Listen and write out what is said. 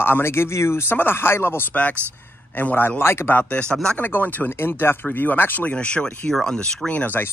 I'm going to give you some of the high-level specs and what I like about this. I'm not going to go into an in-depth review. I'm actually going to show it here on the screen as I